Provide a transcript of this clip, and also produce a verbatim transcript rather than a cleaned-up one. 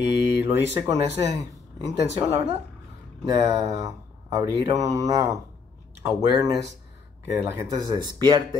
Y lo hice con esa intención, la verdad, de abrir una awareness, que la gente se despierte.